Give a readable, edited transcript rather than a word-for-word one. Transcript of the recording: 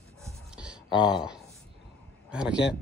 Man, I can't.